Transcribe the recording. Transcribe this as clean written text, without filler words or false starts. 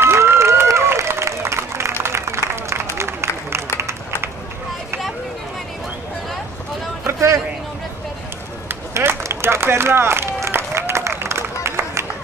Hi, good afternoon. My name is Perla. Hola, buenas tardes. Mi nombre es Perla. Okay. Ya, Perla.